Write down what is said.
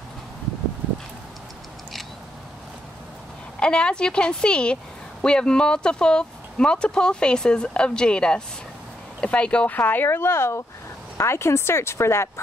And as you can see, we have multiple, multiple faces of Jadis. If I go high or low, I can search for that